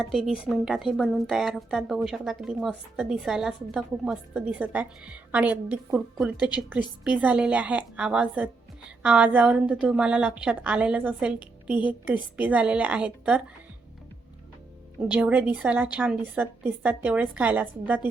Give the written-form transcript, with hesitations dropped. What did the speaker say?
ते 20 मिनिटात हे बनवून तयार होतात. बघू शकता किती मस्त दिसायलासुद्धा खूप मस्त दिसत आहे आणि अगदी कुरकुरीत अशी क्रिस्पी झालेले आहे. आवाजावरून तर तुम्हाला लक्षात आलेलंच असेल की हे क्रिस्पी झालेले आहेत. तर जेवढे दिसायला छान दिसतात तेवढेच खायलासुद्धा.